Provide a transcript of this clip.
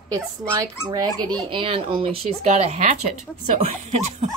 It's like Raggedy Ann, only she's got a hatchet. So.